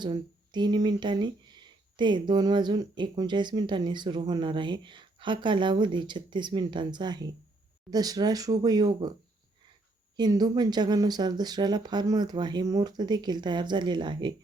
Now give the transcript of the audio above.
3 मिनिटांनी ते 2 वाजून 39 मिनिटांनी सुरू होणार आहे. हा कालावधी 36 मिनिटांचा आहे. दसरा शुभ योग. हिंदू पंचांगानुसार दसऱ्याला फार महत्त्व आहे. मुहूर्त देखील तयार झालेला आहे.